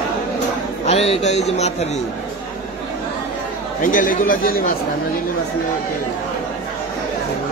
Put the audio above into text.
আরে এটা এই যে মাথারি অ্যাঙ্গেল, এগুলা জেলি মাছ না, আমরা জেলি মাছ নিয়ে।